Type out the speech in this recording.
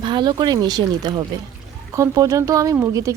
ভালো করে মিশিয়ে নিতে হবে। এখন পর্যন্ত আমি মুরগিতে।